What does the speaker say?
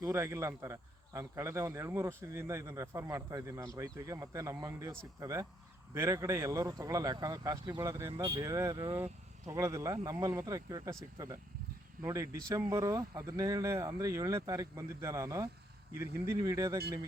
Cure ಆಗಿಲ್ಲ ಅಂತಾರೆ. ನಾನು ಕಳೆದ ಒಂದು 2-3 ವರ್ಷದಿಂದ ಇದನ್ನು ರೆಫರ್ ಮಾಡ್ತಾ ಇದ್ದೀನಿ ನಾನು ರೈತರಿಗೆ. ಮತ್ತು ನಮ್ಮ ಅಂಗಡಿಯಲ್ಲಿ ಸಿಗ್ತದೆ. ಬೇರೆ ಕಡೆ ಎಲ್ಲರೂ ತೊಗೊಳಲ್ಲ, ಯಾಕಂದ್ರೆ ಕಾಸ್ಟ್ಲಿ ಬೀಳೋದ್ರಿಂದ ಬೇರೆಯವರು ತೊಗೊಳೋದಿಲ್ಲ. ನಮ್ಮಲ್ಲಿ ಮಾತ್ರ ಅಕ್ಯುರೇಟಾಗಿ ಸಿಗ್ತದೆ. ನೋಡಿ, ಡಿಸೆಂಬರು 17ನೇ ಅಂದರೆ 7ನೇ ತಾರೀಕು ಬಂದಿದ್ದೆ ನಾನು. ಇದ್ರ ಹಿಂದಿನ ವೀಡಿಯೋದಾಗ ನಿಮಗೆ.